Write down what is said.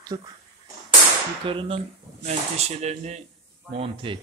Yukarının menteşelerini monte ettik.